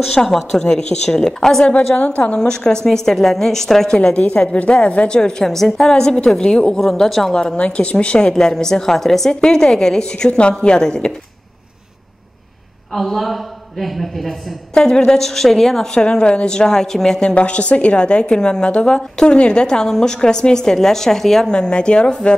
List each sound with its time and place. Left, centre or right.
0.1 s a woman's voice: centre
1.7 s a woman's voice: left
2.3 s a woman's voice: centre
3.9 s a woman's voice: left
4.2 s a woman's voice: left
6.8 s a woman's voice: centre
7.3 s a woman's voice: left; by 9.4 s centre
9.4 s a woman's voice: centre
12.9 s a man's voice: centre
14.7 s a woman's voice: left
15.9 s a woman's voice: left
17.2 s a woman's voice: left; by 21.5 s centre
21.5 s a woman's voice: left